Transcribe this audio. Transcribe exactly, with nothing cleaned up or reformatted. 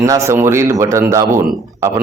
चिन्हासमोरील button दाबून आपण.